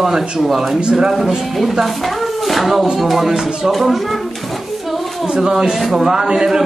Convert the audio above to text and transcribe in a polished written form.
Ona čuvala. I mi se vratimo s puta, a novu smo vodili sa sobom. I sad ono išli smo van i ne.